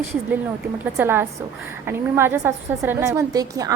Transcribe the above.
शिजलेली नव्हती. म्हटलं चला असो. आणि मी माझ्या सासू सासऱ्यांना म्हणते की.